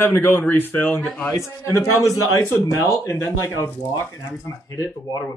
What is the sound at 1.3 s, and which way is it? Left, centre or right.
Speech, left.